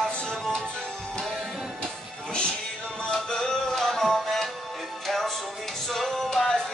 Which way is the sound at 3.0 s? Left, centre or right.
Centre.